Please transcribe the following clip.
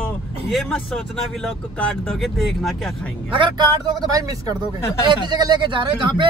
ये मत सोचना व्लॉग को काट दोगे, देखना क्या खाएंगे। अगर काट दोगे तो भाई मिस कर दोगे। तो ऐसी जगह लेके जा रहे हैं जहाँ पे।